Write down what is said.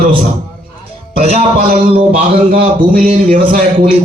భరోసా. ప్రజాపాలనలో భాగంగా భూమి లేని వ్యవసాయ కూలీ.